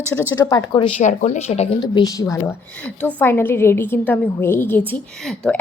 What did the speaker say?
ছোটো ছোটো পার্ট করে শেয়ার করলে সেটা কিন্তু বেশি ভালো হয়। তো ফাইনালি রেডি কিন্তু আমি হয়েই গেছি। তো।